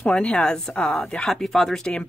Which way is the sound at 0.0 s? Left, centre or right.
Left.